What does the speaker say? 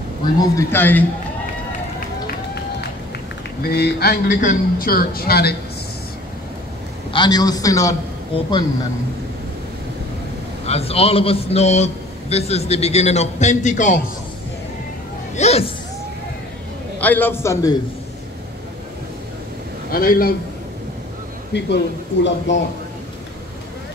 Remove the tie. The Anglican Church had its annual synod open, and as all of us know, this is the beginning of Pentecost. Yes, I love Sundays, and I love people who love God.